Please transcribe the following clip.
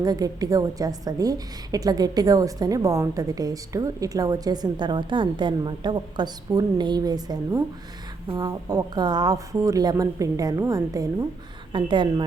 గట్టిగా వచ్చేస్తుంది. ఇట్లా గట్టిగా వస్తేనే బాగుంటుంది టేస్ట్. ఇట్లా వచ్చేసిన తర్వాత అంతే అనమాట. ఒక్క స్పూన్ నెయ్యి వేసాను, ఒక హాఫ్ లెమన్ పిండాను, అంతే అనమాట.